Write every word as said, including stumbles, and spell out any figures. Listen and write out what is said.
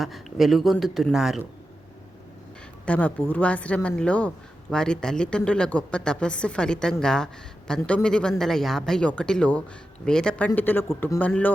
వెలుగొందుతున్నారు. తమ పూర్వాశ్రమంలో వారి తల్లిదండ్రుల గొప్ప తపస్సు ఫలితంగా పంతొమ్మిది వందల యాభై ఒకటిలో వేద పండితుల కుటుంబంలో.